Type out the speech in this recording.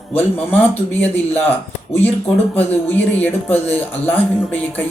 வல் மமாத்து பியதில்லா, உயிர் கொடுப்பது உயிரை எடுப்பது அல்லாஹ்வினுடைய